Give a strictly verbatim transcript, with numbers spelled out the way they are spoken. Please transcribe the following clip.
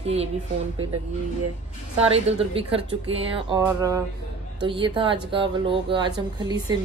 ये भी फोन पे लगी हुई है, सारे इधर उधर बिखर चुके हैं। और तो ये था आज का व्लॉग। आज हम खली से।